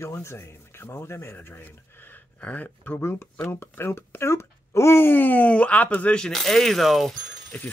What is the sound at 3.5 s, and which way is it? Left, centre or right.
Speech, left.